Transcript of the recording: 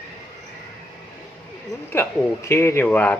มันก็โอเคนี่หว่า